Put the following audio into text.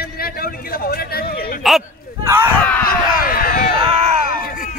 Up.